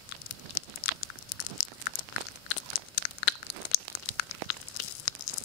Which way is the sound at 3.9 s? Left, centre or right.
Left.